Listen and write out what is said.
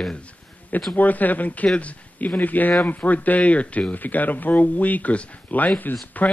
It's worth having kids even if you have them for a day or two, if you got them for a week or so. Life is precious.